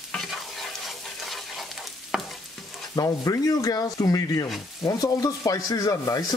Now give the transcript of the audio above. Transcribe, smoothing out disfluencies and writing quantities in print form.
Now bring your gas to medium. Once all the spices are nice